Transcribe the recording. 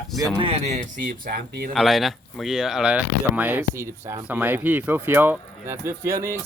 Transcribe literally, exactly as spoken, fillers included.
เดือนแม่เนี่ยสี่สามปีแล้ว อะไรนะ เมื่อกี้อะไรนะ สมัย สี่สิบสาม สมัยพี่เฟี้ยวเฟี้ยว นะเฟี้ยวๆนี่